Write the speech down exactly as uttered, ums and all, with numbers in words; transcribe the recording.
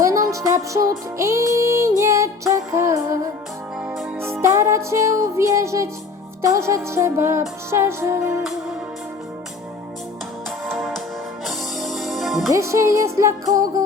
Płynąć naprzód i nie czekać, starać się uwierzyć w to, że trzeba przeżyć. Gdy się jest dla kogoś.